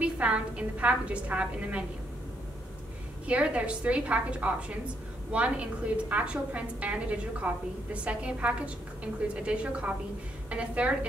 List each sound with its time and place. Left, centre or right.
0.0 s a woman's voice: centre
3.3 s a woman's voice: centre